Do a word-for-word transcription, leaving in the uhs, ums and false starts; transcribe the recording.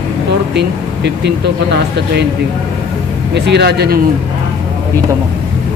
fourteen, fifteen to pataas to twenty. May sira dyan yung dito mo.